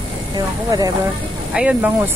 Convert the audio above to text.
Ewan ko, whatever. Ayun, bangus.